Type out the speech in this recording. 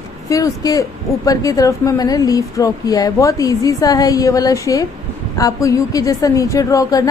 फिर उसके ऊपर की तरफ में मैंने लीफ ड्रॉ किया है। बहुत इजी सा है ये वाला शेप। आपको यू के जैसा नीचे ड्रॉ करना।